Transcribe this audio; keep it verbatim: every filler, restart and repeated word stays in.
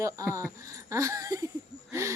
Ah, ah.